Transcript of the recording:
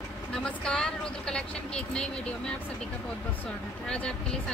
नमस्कार, रुद्र कलेक्शन की एक नई वीडियो में आप सभी का बहुत बहुत स्वागत है। आज आपके लिए।